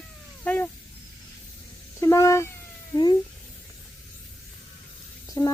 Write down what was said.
빨리 와. 지망아, 응? 지망.